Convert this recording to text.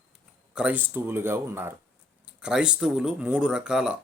క్రైస్తవులుగా ఉన్నారు. క్రైస్తవులు మూడు రకాల.